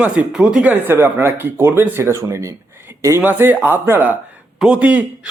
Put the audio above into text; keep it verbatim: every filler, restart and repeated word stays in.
মাসে প্রতিকার হিসেবে আপনারা কি করবেন সেটা শুনে নিন। এই মাসে আপনারা প্রতি